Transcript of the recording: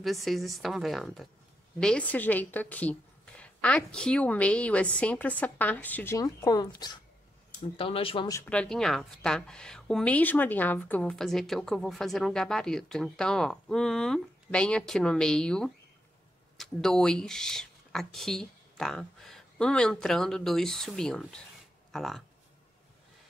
Vocês estão vendo. Desse jeito aqui. Aqui o meio é sempre essa parte de encontro. Então, nós vamos para alinhavo, tá? O mesmo alinhavo que eu vou fazer aqui é o que eu vou fazer no gabarito. Então, ó, um bem aqui no meio, dois aqui, tá? Um entrando, dois subindo. Olha lá.